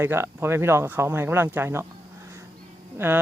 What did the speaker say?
ก็พ่อแม่พี่น้องก็เขามาให้กำลังใจเนาะ